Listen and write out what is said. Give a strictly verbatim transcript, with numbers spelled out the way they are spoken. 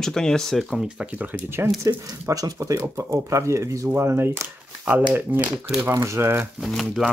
Czy to nie jest komiks taki trochę dziecięcy, patrząc po tej oprawie wizualnej, ale nie ukrywam, że dla